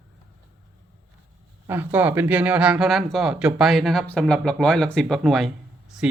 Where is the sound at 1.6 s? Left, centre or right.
Centre.